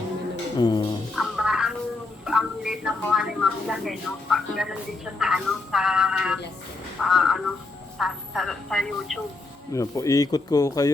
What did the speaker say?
Oo. Ang late na mukha ni Ma'am Jack eh, no? Ganun din siya sa ano, sa YouTube. Yan po, iikot ko kayo.